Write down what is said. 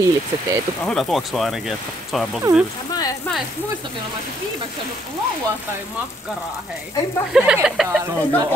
Fiilikset, Eetu? No, hyvä tuoksu ainakin, että se on ihan positiivista. Mä en edes muista, milloin mä olisin viimeksi syönyt lauantai makkaraa, hei. En mä. Legendaarista.